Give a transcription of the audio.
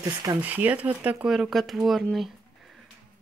Из конфет вот такой рукотворный.